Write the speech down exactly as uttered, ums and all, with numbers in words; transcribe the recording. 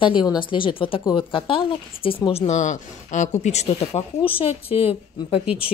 Столе у нас лежит вот такой вот каталог. Здесь можно купить что-то покушать, попить.